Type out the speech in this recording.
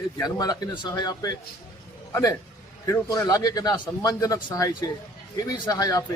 એ ધ્યાનમાં રાખીને સહાય આપે અને ખેડૂતોને લાગે કે ના, સન્માનજનક સહાય છે એવી સહાય આપે.